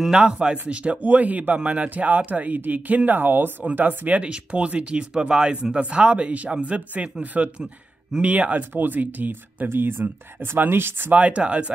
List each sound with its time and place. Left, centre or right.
0.1 s a man's voice: centre; by 11.1 s right
11.1 s speech: right